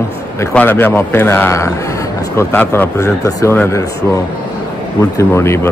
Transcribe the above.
Del quale abbiamo appena ascoltato la presentazione del suo ultimo libro.